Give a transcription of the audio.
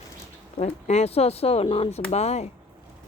เปิดแอร์โซ่ๆ นอนสบาย